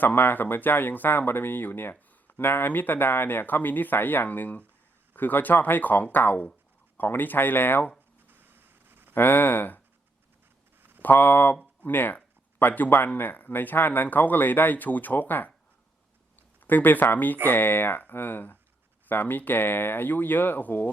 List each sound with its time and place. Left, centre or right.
0.0 s speech: left
8.3 s a sound: right
9.1 s speech: left
11.0 s speech: left
16.6 s speech: left